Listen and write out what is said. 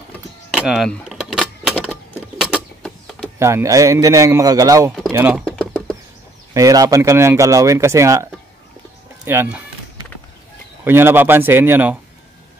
Yan. Yan, ay hindi na yan makagalaw. Yan o. Mahirapan ka na yung galawin kasi nga yan. Kung nyo napapansin, yan o.